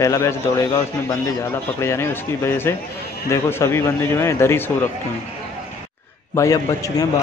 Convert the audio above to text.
पहला बैच दौड़ेगा उसमें बंदे ज़्यादा पकड़े जाने, उसकी वजह से देखो सभी बंदे जो हैं इधर ही सो रखे हैं। भाई अब बज चुके हैं।